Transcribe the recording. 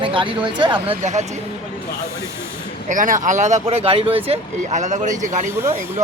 গাড়ি রয়েছে, আপনার দেখাচ্ছি। এখানে আলাদা করে গাড়ি রয়েছে, এই আলাদা করে এই যে গাড়িগুলো, এগুলো।